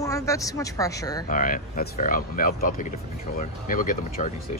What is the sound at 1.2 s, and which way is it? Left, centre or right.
Speech, left.